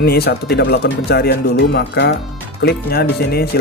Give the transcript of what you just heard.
Ini satu tidak melakukan pencarian dulu, maka kliknya di sini.